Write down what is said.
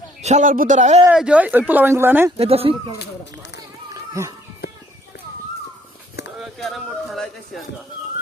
শালার পুতেরা, এই যে ওই পোলাপাইনগুলো এনে যাইতাছি। Carrom board খেলাইতেছি।